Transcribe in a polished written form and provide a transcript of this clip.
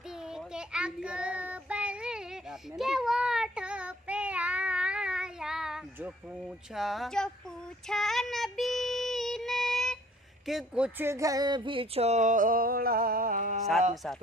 के अकबर के होठों पे आया। जो पूछा नबी ने कि कुछ घर भी छोड़ा। साथ में साथ।